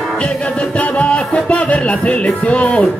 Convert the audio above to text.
Llegas del trabajo para ver la selección.